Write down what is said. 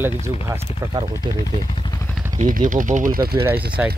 अलग जो घास के प्रकार होते रहते हैं। ये देखो, बबूल का पेड़ ऐसे साइड।